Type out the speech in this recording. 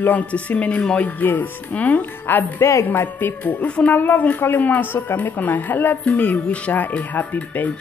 Long to see many more years. I beg my people, if una love Nkoli Nwa Nsukka, make una help me wish her a happy birthday.